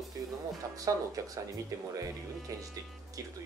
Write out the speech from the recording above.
というのもたくさんのお客さんに見てもらえるように展示できると。